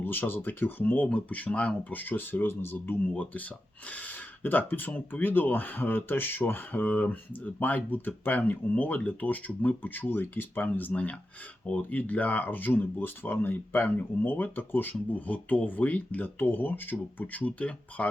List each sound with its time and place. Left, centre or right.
0.0 s speech: left
3.2 s speech: left